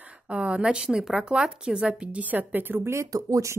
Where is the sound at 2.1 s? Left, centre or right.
Right.